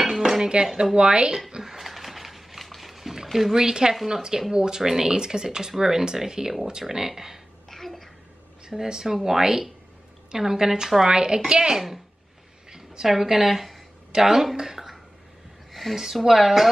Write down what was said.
I'm going to get the white. Be really careful not to get water in these because it just ruins them if you get water in it. So there's some white, and I'm going to try again. So we're going to dunk and swirl.